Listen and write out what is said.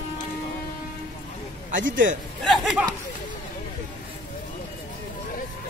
Ajith.